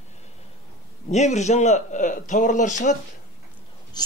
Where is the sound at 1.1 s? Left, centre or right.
Left.